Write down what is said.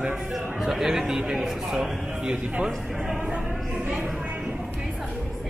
So every detail is so beautiful.